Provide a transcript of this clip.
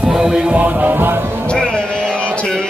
We want a 2.